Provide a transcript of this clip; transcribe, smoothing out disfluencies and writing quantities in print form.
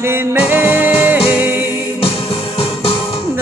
In May.